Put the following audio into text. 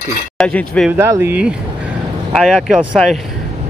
A gente veio dali. Aí aqui, ó, sai.